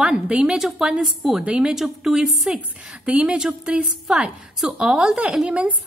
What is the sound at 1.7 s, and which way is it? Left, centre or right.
A woman's voice, centre.